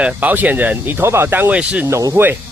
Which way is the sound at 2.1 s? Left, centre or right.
Right.